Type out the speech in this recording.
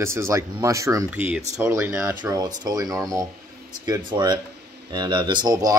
This is like mushroom pee. It's totally natural. It's totally normal. It's good for it. And this whole block.